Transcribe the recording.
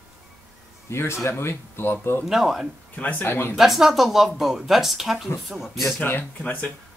Did you ever see that movie, The Love Boat? No. Can I say one thing? That's not The Love Boat. That's Captain Phillips. Yes, can I say?